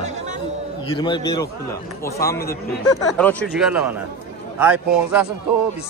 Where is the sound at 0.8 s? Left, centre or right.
Centre.